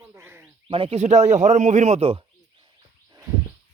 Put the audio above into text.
মানে কিছুটা ওই যে হরর মুভির মতো।